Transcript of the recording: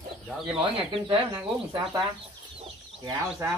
Vậy mỗi ngày kinh tế mình ăn uống làm sao ta? Gạo sao?